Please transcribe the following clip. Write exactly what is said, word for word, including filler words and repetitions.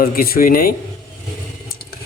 কিছুই নেই।